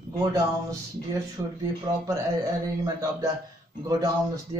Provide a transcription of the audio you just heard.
Godowns, there should be proper arrangement of the godowns.